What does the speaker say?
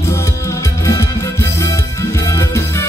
(no speech)